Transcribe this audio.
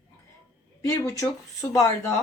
1,5 su bardağı.